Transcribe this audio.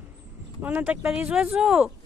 On n'attaque pas les oiseaux.